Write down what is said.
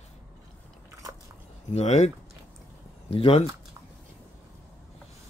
All right. You done?